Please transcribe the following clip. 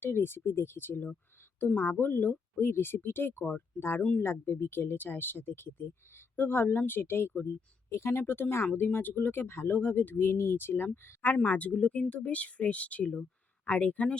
একটা রেসিপি দেখেছিল। তো মা বলল, ওই রেসিপিটাই কর, দারুণ লাগবে বিকেলে চায়ের সাথে খেতে। তো ভাবলাম সেটাই করি। এখানে প্রথমে আমুদি মাছগুলোকে ভালোভাবে ধুয়ে নিয়েছিলাম, আর মাছগুলো কিন্তু বেশ ফ্রেশ ছিল। আর এখানে।